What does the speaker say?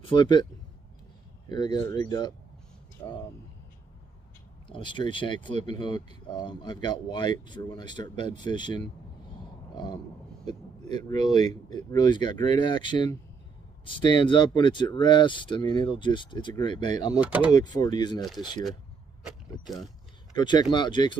Flip it. Here I got it rigged up on a straight shank flipping hook. I've got white for when I start bed fishing. But it really's got great action. Stands up when it's at rest. I mean, it's a great bait. I'm really looking forward to using that this year. But go check them out, Jake's.